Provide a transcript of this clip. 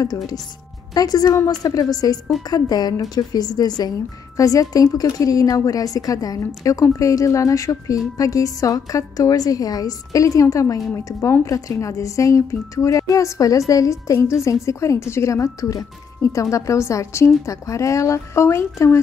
Antes eu vou mostrar pra vocês o caderno que eu fiz o desenho. Fazia tempo que eu queria inaugurar esse caderno. Eu comprei ele lá na Shopee, paguei só R$ 14. Ele tem um tamanho muito bom pra treinar desenho, pintura, e as folhas dele têm 240 de gramatura. Então dá pra usar tinta, aquarela ou então